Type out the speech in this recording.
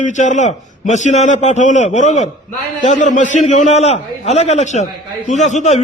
विचारलं, मशीन आणा पाठवलं, बरोबर? त्यानंतर मशीन घेऊन आला, आला का लक्षात? तुझा सुद्धा.